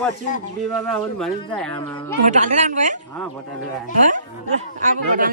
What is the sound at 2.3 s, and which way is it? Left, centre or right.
Speech, centre.